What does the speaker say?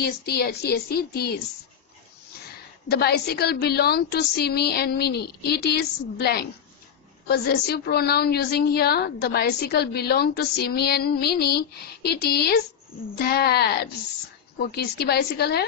These, THESE, these. The bicycle belonged to Simi and Mini. It is blank. Possessive pronoun using here. The bicycle belonged to Simi and Mini. It is theirs. वो किसकी bicycle है?